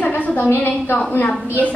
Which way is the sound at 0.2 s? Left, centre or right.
Left.